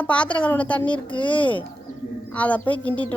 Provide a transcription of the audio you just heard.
பாத்திரம் கழுவுன தண்ணி இருக்குது, அதை போய் கிண்டிட்டு.